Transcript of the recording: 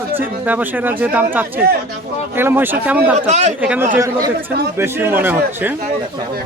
ব্যবসায়ীরা যে দাম চাচ্ছে, এগুলো মহিষের কেমন দাম চাচ্ছে এখানে যেগুলো দেখছেন? বেশি মনে হচ্ছে।